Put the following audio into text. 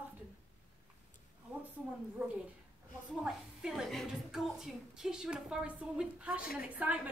Often. I want someone rugged. I want someone like Philip who will just go up to you and kiss you in a forest, someone with passion and excitement.